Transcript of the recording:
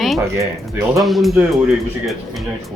하게. 그래서 여성분들 오히려 입으시기에 굉장히 좋은.